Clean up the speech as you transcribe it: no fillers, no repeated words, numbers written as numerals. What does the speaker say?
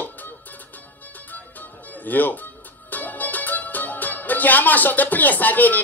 Yo. You can't mash up the place again, you